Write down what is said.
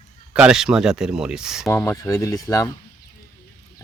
কারিশমা জাতের মরিচ। মোহাম্মদ শহীদুল ইসলাম।